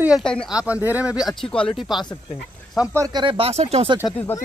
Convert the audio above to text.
Real time में आप अंधेरे में भी अच्छी क्वालिटी पा सकते हैं। संपर्क करें 62 64 36 32।